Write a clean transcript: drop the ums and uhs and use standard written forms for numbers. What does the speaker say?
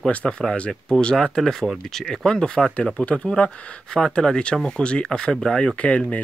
Questa frase: posate le forbici, e quando fate la potatura fatela, diciamo così, a febbraio, che è il mese.